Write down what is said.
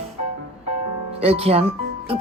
เอแขน